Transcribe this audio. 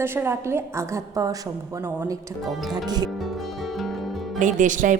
রাখলে আঘাত পাওয়ার সম্ভাবনা অনেকটা কম থাকে। এই দেশলাই।